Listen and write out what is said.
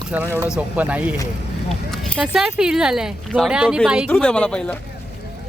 चालवणं एवढं सोपं नाही आहे. कसं फील झालंय घोड्या आणि बाईक? उतरू दे मला पहिलं.